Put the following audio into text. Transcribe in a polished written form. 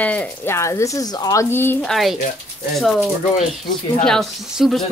Yeah, this is Augie. All right. Yeah. And so we're going to Spooky House. Super.